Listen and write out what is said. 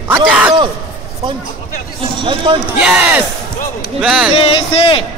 Attack! Punch. Punch. Yes! Well.